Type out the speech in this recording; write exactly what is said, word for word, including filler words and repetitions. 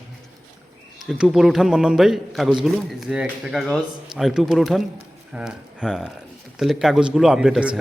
একটু উপরে উঠান মন্নান ভাই কাগজগুলো। এই যে একটা কাগজ। আর একটু উপরে উঠান। হ্যাঁ। হ্যাঁ, তাহলে কাগজগুলো আপডেট আছে।